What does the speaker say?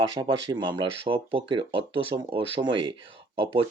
পাশাপাশি মামলার সব পক্ষের অর্থ, শ্রম ও সময়ে অপচয়।